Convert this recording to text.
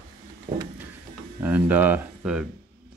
And the